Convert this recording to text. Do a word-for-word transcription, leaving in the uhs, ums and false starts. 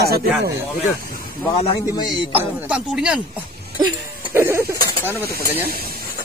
Baka lang hindi may ikot. Tantulin yan. Paano ba ito pag ganyan?